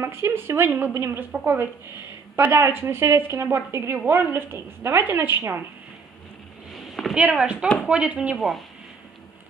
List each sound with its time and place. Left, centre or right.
0.0 s a woman's voice: right
6.7 s a sound: centre
7.2 s speech: centre